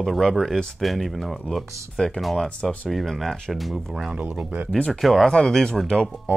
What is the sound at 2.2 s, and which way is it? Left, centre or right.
Speech, centre.